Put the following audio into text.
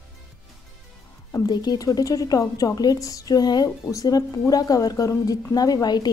अब देखिए छोटे छोटे चॉकलेट्स जो है उसे मैं पूरा कवर करूँगी, जितना भी वाइट।